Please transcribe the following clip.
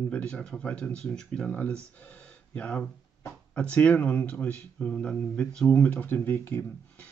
Werde ich einfach weiterhin zu den Spielern alles, ja, erzählen und euch dann mit auf den Weg geben.